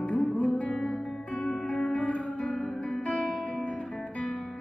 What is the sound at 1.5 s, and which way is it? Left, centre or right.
Music, centre.